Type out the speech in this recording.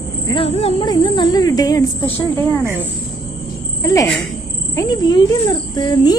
എടാ, അത് നമ്മുടെ ഇന്ന് നല്ലൊരു ഡേ ആണ്, സ്പെഷ്യൽ ഡേ ആണ് അല്ലേ? അതിന് വീഡിയോ നിർത്ത് നീ.